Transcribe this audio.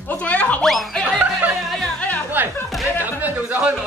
我仲有一盒喎！哎呀哎呀哎呀哎呀哎呀！喂，你咁樣仲想開埋？